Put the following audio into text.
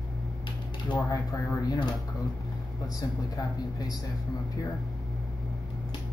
Your high priority interrupt code. Let's simply copy and paste that from up here.